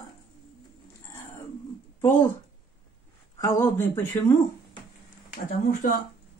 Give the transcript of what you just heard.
Пол холодный почему? Потому что